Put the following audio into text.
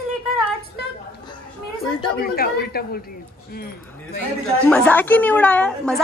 लेकर आज तक मेरे साथ उल्टा उल्टा बोल रही है। मजाक ही नहीं उड़ाया, मजाक।